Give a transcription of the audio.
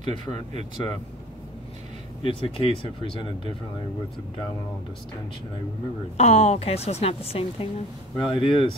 Different. It's a case that presented differently with abdominal distension. I remember it. Oh, okay. So it's not the same thing then? Well, it is.